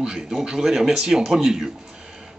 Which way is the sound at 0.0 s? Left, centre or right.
Right.